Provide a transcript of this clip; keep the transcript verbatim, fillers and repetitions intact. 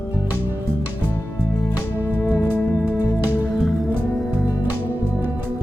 (no speech)